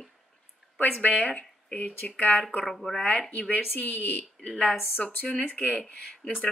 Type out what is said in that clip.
Pues ver, checar, corroborar y ver si las opciones que nuestra